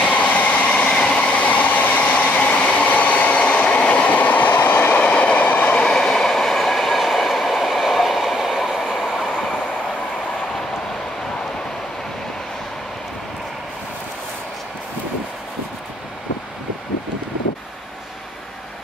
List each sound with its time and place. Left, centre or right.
0.0 s train: left
1.4 s train: left
5.8 s train: centre